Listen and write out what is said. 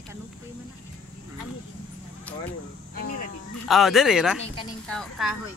Kanupi man na. Ani din. Oh, diri ra. Kaning kahoy.